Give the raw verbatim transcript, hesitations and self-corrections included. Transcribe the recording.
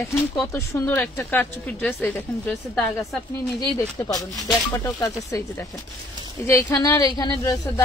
দেখেন কত সুন্দর একটা কারচুপি ড্রেস। এই দেখেন ড্রেসের দাগ আছে, আপনি নিজেই দেখতে পাবেন। ব্যাক পাটেও কাজ আছে। এই যে দেখেন, এই যে এখানে আর এখানে ড্রেসের।